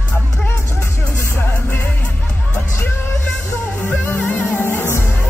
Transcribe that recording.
I pray with you beside me, but you're not going back.